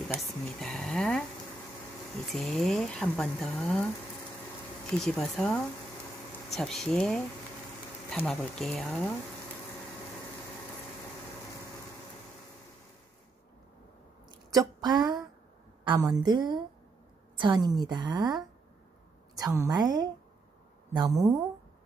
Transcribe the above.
익었습니다. 이제 한 번 더 뒤집어서 접시에 담아 볼게요. 쪽파 아몬드 전입니다. 정말 너무